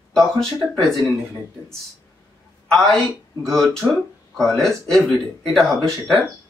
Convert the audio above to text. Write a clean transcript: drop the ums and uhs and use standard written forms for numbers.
তখন সেটা present indefinite tense. I go to college everyday, এটা হবে সেটার।